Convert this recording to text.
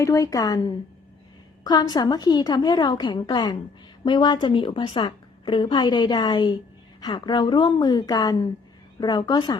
ด้วยกัน ความสามัคคีทำให้เราแข็งแกร่ง ไม่ว่าจะมีอุปสรรคหรือภัยใด ๆ หากเราร่วมมือกัน เราก็สา